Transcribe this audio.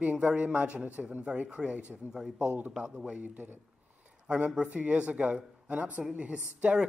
Being very imaginative and very creative and very bold about the way you did it. I remember a few years ago, an absolutely hysterical